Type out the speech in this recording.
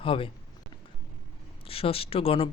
হবে। ষষ্ঠ।